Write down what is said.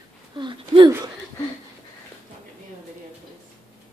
Move. Don't get me in a video, please.